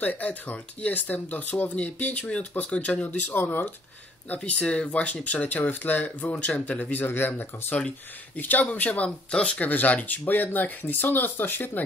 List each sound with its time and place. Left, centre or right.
0.0 s speech: left
3.3 s speech: left
4.5 s speech: left
8.4 s speech: left
9.3 s speech: left
9.7 s speech: left